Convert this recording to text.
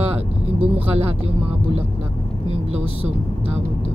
Bumuka lahat yung mga bulaklak, yung blossom tawag doon.